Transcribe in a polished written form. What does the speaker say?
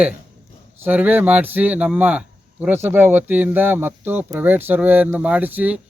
Survey ಮಾಡಿಸಿ ನಮ್ಮ ಪುರಸಭೆ ವತಿಯಿಂದ ಮತ್ತು ಪ್ರೈವೇಟ್ ಸರ್ವೆಯನ್ನು ಮಾಡಿಸಿ.